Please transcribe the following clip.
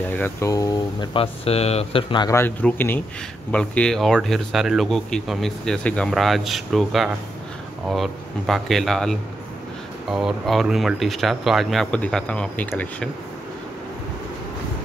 जाएगा। तो मेरे पास सिर्फ नागराज ध्रुव की नहीं बल्कि और ढेर सारे लोगों की कॉमिक्स जैसे गमराज, डोगा और बाकेलाल और भी मल्टी स्टार। तो आज मैं आपको दिखाता हूँ अपनी कलेक्शन।